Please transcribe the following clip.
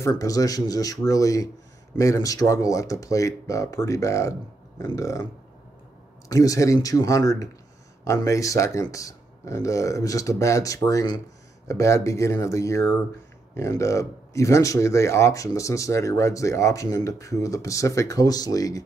Different positions just really made him struggle at the plate pretty bad. And he was hitting 200 on May 2nd. And it was just a bad spring, a bad beginning of the year. And eventually they optioned, the Cincinnati Reds, they optioned him to the Pacific Coast League.